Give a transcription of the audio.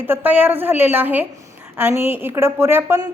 इथं तयार झालेलं आहे आणि इकडं पुऱ्या पण.